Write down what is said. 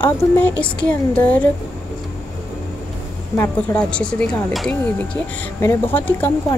अब मैं इसके अंदर, मैं आपको थोड़ा अच्छे से दिखा देती हूँ। ये देखिए, मैंने बहुत ही कम